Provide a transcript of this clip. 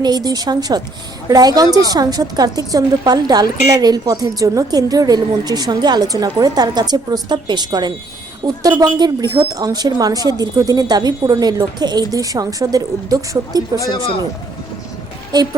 এই দুই সাংসদ। রায়গঞ্জের সাংসদ কার্তিক চন্দ্র পাল ডালখোলা রেলপথের জন্য কেন্দ্রীয় রেলমন্ত্রীর সঙ্গে আলোচনা করে তার কাছে প্রস্তাব পেশ করেন। উত্তরবঙ্গের বৃহৎ অংশের মানুষের দীর্ঘদিনের দাবি পূরণের লক্ষ্যে এই দুই সংসদের উদ্যোগ সত্যি প্রশংসনীয়। এই।